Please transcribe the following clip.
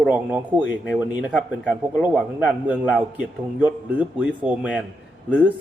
รองน้องคู่เอกในวันนี้นะครับเป็นการพบกันระหว่างทางด้านเมืองลาวเกียรติธงยศหรือปุ๋ยโฟร์แมนหรือ